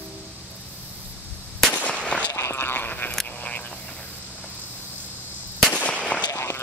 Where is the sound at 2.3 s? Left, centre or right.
Left.